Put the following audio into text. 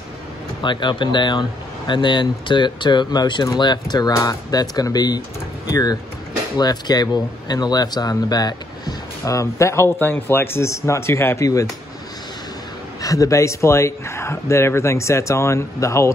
like up and down, and then to motion left to right, that's going to be your left cable and the left side in the back. That whole thing flexes. Not too happy with the base plate that everything sets on. The whole